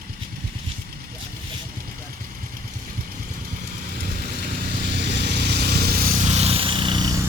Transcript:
Gaano talaga.